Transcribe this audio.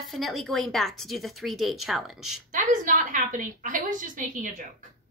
Definitely going back to do the 3-day challenge. That is not happening. I was just making a joke.